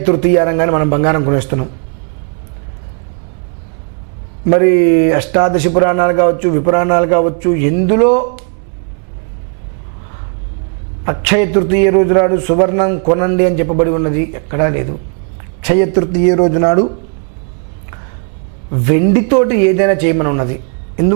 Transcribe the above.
తృతీయ అనగానే మనం బంగారం కొనేస్తున్నాం. మరి అష్టాదశ పురాణాలు కావచ్చు, విపురాణాలు కావచ్చు, ఎందులో అక్షయ తృతీయ రోజు నాడు సువర్ణం కొనండి అని చెప్పబడి ఉన్నది? ఎక్కడా లేదు. అక్షయ తృతీయ రోజు నాడు వెండితోటి ఏదైనా చేయమని ఉన్నది.